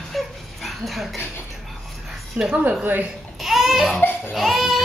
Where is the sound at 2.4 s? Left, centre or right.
Right.